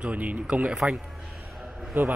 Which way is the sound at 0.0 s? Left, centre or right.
Right.